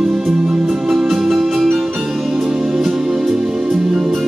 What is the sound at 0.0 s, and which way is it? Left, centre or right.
Music, centre.